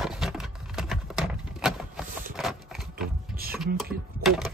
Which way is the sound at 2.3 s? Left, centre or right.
Centre.